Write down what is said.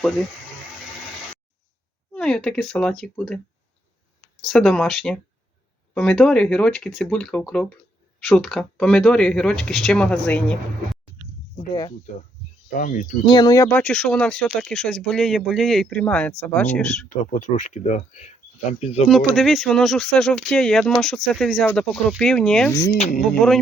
Господи. Ну і отакий салатик буде. Все домашнє. Помідори, огірочки, цибулька, укроп. Шутка. Помідори, огірочки ще в магазині. Де? Тут, там і тут. Ні, ну я бачу, що вона все-таки щось боліє, боліє і приймається, бачиш? Ну, та потрошки, да. Там під забором. Ну подивись, воно ж все жовтіє. Я думаю, що це ти взяв да покропив, ні? Бо Ні, ні. боронь.